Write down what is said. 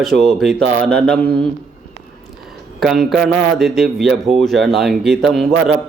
శోభితాననం కంకణాది దివ్యభూషణాంకితం వర.